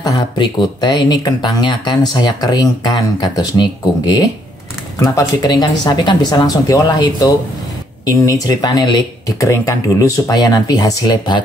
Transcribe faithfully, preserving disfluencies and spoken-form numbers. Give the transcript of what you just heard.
Tahap berikutnya ini kentangnya akan saya keringkan kados niku nggih. Kenapa harus dikeringkan sih? Sapi kan bisa langsung diolah itu. Ini ceritanya, Lik, dikeringkan dulu supaya nanti hasilnya bagus.